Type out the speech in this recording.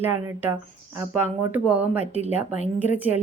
കേട്ടോ. അപ്പോൾ അങ്ങോട്ട് പോകാൻ പറ്റില്ല, ഭയങ്കര ചെളി.